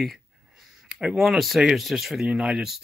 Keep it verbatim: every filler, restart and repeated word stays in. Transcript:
I want to say it's just for the United States.